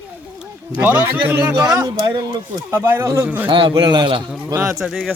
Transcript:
ধরো, বাইরের লোক। বাইরের লোক। হ্যাঁ, বলে লাগলা। আচ্ছা, ঠিক আছে।